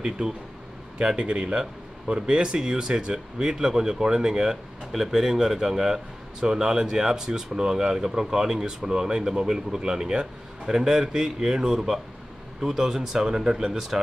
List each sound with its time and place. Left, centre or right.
0.2 s speech: right
4.9 s speech: centre